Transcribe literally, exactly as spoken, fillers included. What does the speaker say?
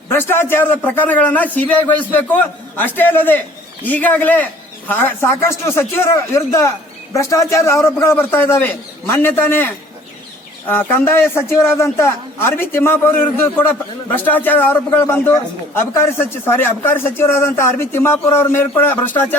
ಭ್ರಷ್ಟಾಚಾರದ ಪ್ರಕರಣಗಳನ್ನ ಸಿಬಿಐ ವಹಿಸಬೇಕು. ಅಷ್ಟೇ ಅಲ್ಲದೆ ಈಗಾಗಲೇ ಹಾ- ಸಾಕಷ್ಟು ಸಚಿವರ ವಿರುದ್ಧ ಭ್ರಷ್ಟಾಚಾರದ ಆರೋಪಗಳು ಬರ್ತಾ ಇದ್ದಾವೆ. ಮೊನ್ನೆ ತಾನೇ ಆ, ಕಂದಾಯ ಸಚಿವರಾದಂತ ಆರ್ ಬಿ ತಿಮ್ಮಾಪುರ ವಿರುದ್ಧ ಕೂಡ ಭ್ರಷ್ಟಾಚಾರ ಆರೋಪಗಳು ಬಂದು, ಅಬಕಾರಿ ಸಚಿವ ಸಾರಿ ಅಬಕಾರಿ ಸಚಿವರಾದಂತ ಆರ್ ಬಿ ತಿಮ್ಮಾಪುರ ಅವರ ಮೇಲೆ ಕೂಡ ಭ್ರಷ್ಟಾಚಾರ.